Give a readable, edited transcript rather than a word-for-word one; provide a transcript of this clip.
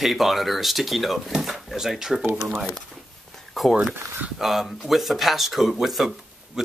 Tape on it or a sticky note as I trip over my cord with the passcode, with the